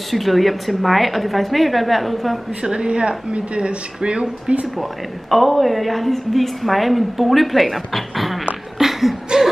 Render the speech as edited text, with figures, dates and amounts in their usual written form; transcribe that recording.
Cyklet hjem til mig, og det er faktisk mega godt vejr udenfor. Vi sidder lige her, mit spisebord er det. Og jeg har lige vist mig mine boligplaner.